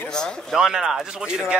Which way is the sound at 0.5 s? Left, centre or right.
Centre.